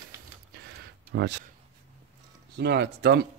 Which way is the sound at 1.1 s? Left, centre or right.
Right.